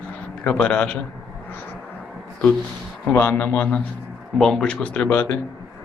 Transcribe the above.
Така параша. Тут ванна, можна бомбочку стрибати.